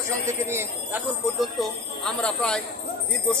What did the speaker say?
সাল থেকে নিয়ে এখন পর্যন্ত আমরা প্রায় দীর্ঘ।